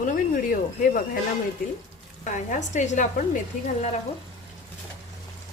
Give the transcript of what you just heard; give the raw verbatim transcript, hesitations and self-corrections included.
नवनवीन व्हिडिओ हे बघायला मिळतील. ह्या स्टेजला आपण मेथी घालणार आहोत.